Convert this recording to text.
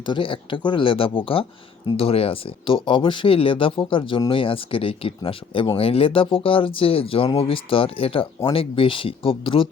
ভিতরে একটা করে লেদা পোকা ধরে আছে। তো অবশ্যই লেদা পোকার জন্যই আজকের এই কীটনাশক। এবং এই লেদা পোকার যে জন্মবিস্তার এটা অনেক বেশি, খুব দ্রুত।